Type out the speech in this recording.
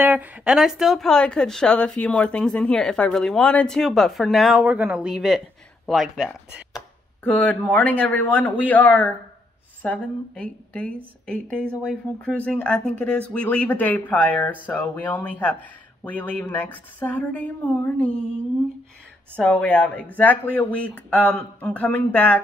There, and I still probably could shove a few more things in here if I really wanted to, but for now we're gonna leave it like that. Good morning, everyone. We are 7, 8 days, 8 days away from cruising, I think it is. We leave a day prior, so we leave next Saturday morning. So we have exactly a week. I'm coming back.